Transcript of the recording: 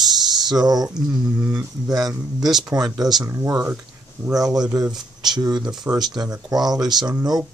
So then this point doesn't work relative to the first inequality, so no